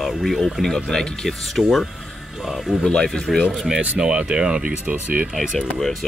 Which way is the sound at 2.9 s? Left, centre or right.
Centre.